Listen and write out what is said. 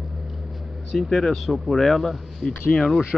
Se interessou por ela e tinha no